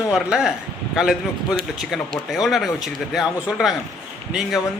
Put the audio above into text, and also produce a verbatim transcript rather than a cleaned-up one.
வரல. காலைல எதுவுமே குப்பை தொட்டியில் சிக்கனை போட்டேன். எவ்வளோ நேரம் வச்சுருக்கிறது? அவங்க சொல்கிறாங்க, நீங்கள் வந்து.